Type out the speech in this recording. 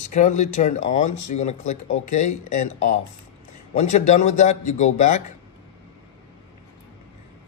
It's currently turned on, so you're going to click OK and off. Once you're done with that, you go back.